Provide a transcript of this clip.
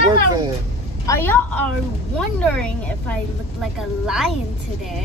Work van. Are y'all are wondering if I look like a lion today?